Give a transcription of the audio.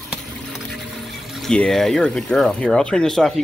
Yeah, you're a good girl. Here, I'll turn this off. You